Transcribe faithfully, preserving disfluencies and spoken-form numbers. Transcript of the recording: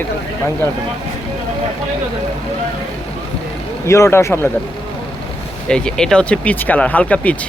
ইয়েলোটাও সামনে দেন। এই যে এটা হচ্ছে পিচ কালার, হালকা পিচ।